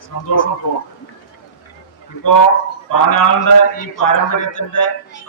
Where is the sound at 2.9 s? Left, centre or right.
Left.